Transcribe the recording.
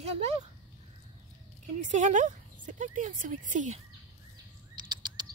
Hello? Can you say hello? Sit back down so we can see you.